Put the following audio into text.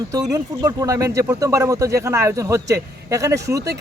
Union football tournament যে প্রথমবারের মতো যেখানে আয়োজন হচ্ছে, এখানে শুরু থেকে।